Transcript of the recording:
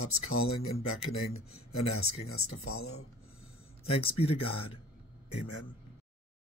Calling and beckoning and asking us to follow. Thanks be to God. Amen.